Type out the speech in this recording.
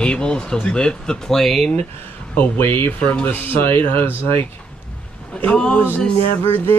Cables to lift the plane away from the site. I was like, it was never there.